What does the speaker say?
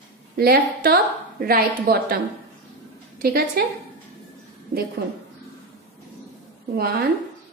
Left top right bottom, ঠিক আছে? দেখুন, 1।